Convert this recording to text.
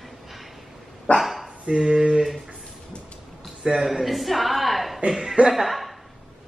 5, 6, 7. Stop.